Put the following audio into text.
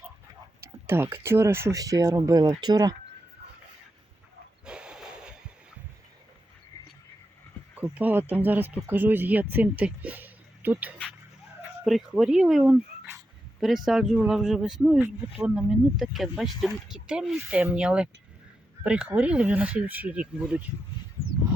Так, вчора що ще я робила? Вчора копала там, зараз покажу ось гіацинти. Тут прихворіли, он пересаджувала вже весною з бутонами. Ну таке, бачите, вони такі темні-темні, але прихворіли, вже на слідуючий рік будуть.